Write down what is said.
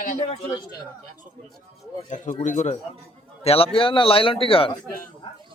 120 করে। তেলাপিয়া না লাইলন টিকার?